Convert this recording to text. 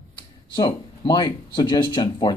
So, my suggestion for